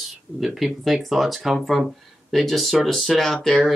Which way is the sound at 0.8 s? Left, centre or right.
Centre.